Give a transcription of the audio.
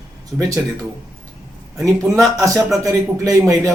शुभेच्छा देतो आणि पुन्हा अशा प्रकारे कुठल्याही महिला.